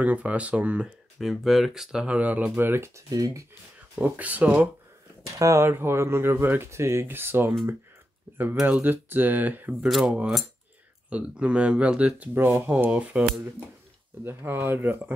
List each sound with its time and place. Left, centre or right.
0.0 s speech: right
1.2 s speech: centre; by 2.9 s right
3.1 s speech: right
4.0 s speech: right
5.2 s speech: right
5.7 s speech: right
8.3 s cutlery: right
8.8 s speech: right
9.8 s cutlery: centre
11.1 s speech: centre
12.4 s speech: right
14.2 s speech: right